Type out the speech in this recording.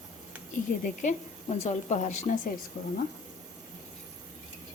ಈಗ ಇದಕ್ಕೆ ಒಂದು ಸ್ವಲ್ಪ ಅರಿಶಿನ ಸೇರಿಸ್ಕೊಳ್ಳೋಣ.